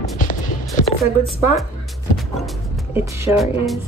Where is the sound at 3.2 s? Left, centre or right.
Centre.